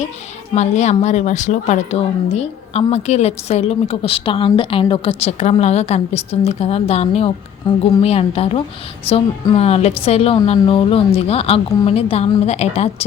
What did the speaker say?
మళ్ళీ అమ్మ రివర్స్లో పడుతూ ఉంది. అమ్మకి లెఫ్ట్ సైడ్లో మీకు ఒక స్టాండ్ అండ్ ఒక చక్రం లాగా కనిపిస్తుంది కదా, దాన్ని గుమ్మి అంటారు. సో లెఫ్ట్ సైడ్లో ఉన్న నూలు ఉందిగా, ఆ గుమ్మిని దాని మీద అటాచ్.